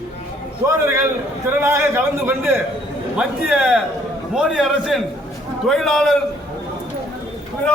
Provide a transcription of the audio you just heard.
தோழர்கள் திரளாக கலந்து கொண்டு மத்திய மோடி அரசின் தொழிலாளர்.